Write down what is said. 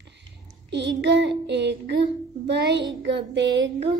Ig, egg, big, big.